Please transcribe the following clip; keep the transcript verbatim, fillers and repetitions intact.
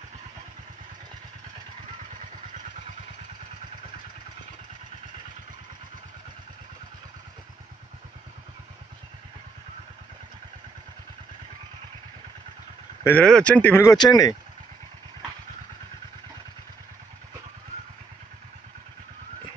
పెద్దిరాజు వచ్చండి, టిఫిన్కి వచ్చేయండి.